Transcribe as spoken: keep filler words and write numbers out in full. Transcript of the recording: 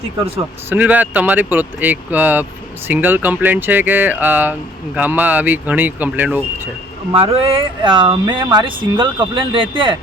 કરશો. સુનિલભાઈ, આ તમારી પોત- એક સિંગલ કમ્પ્લેન્ટ છે કે આ ગામમાં આવી ઘણી કમ્પ્લેનો છે? મારો એ અ, મેં મારી સિંગલ કમ્પ્લેન રહેતે.